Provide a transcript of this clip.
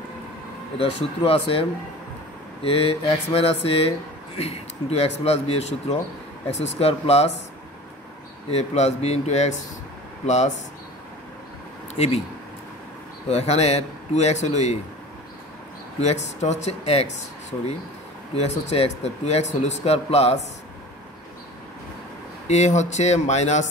এটার সূত্র আছে a x minus a into x plus b এর সূত্র x square plus a plus b into x plus a b। তো এখানে টু এক্স হলো এ, টু এক্সটা হচ্ছে x, sorry, two x হচ্ছে এক্স। তো two x whole square plus a হচ্ছে minus.